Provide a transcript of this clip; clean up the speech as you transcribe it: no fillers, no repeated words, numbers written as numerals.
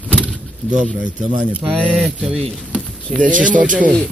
Dobro, ajde, taman je. Pa eto, vidiš. Gde ćeš točkove?